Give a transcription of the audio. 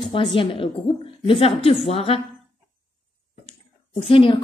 Troisième groupe, le verbe devoir. وثاني.